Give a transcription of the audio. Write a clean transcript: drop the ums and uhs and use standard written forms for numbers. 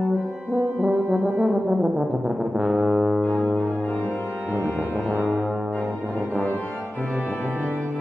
(no speech)